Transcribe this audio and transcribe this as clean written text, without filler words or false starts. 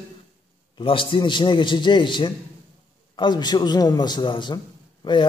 Lastiğin içine geçeceği için az bir şey uzun olması lazım. Veya